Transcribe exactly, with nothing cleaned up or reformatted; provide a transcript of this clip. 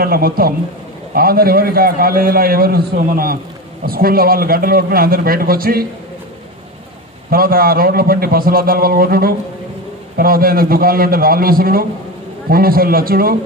మొత్తం అందరు ఎవరి కాలేజీలో ఎవరు మన స్కూల్లో వాళ్ళు గంటలు కొట్టుకుని అందరు బయటకు వచ్చి తర్వాత ఆ రోడ్ల పంటి బస్సుల అద్దాలు వాళ్ళు కొట్టుడు, తర్వాత దుకాణాలు ఉంటే రాళ్ళు విసురుడు, పోలీసు వాళ్ళు వచ్చుడు.